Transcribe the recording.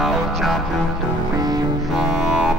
Ciao.info.